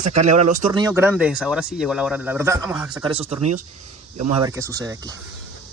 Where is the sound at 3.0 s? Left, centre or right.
Centre.